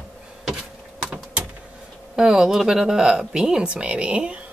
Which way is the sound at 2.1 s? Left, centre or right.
Centre.